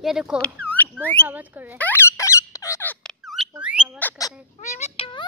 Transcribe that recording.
ये देखो बहुत आवाज कर रहा है, बहुत आवाज कर रहा है।